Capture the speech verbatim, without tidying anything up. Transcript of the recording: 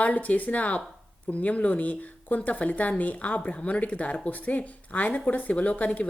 వాళ్ళు చేసిన ఆ పుణ్యంలోని కొంత ఫలితాన్ని ఆ బ్రాహ్మణుడికి దారపోస్తే ఆయన కూడా శివలోకానికి.